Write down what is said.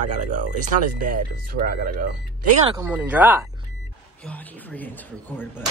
I got to go. It's not as bad as where I got to go. They got to come on and drive. Yo, I keep forgetting to record, but.